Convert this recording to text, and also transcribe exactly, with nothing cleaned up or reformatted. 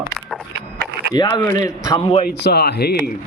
यावेळेस थांबवायचं आहे.